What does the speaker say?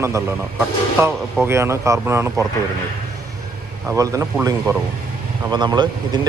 തള്ളണം. കട്ട പുകയാണ്, കാർബണാണ് പുറത്ത് വരുന്നത്. അതുപോലെ തന്നെ പുള്ളിങ് കുറവും. അപ്പോൾ നമ്മൾ ഇതിന്റെ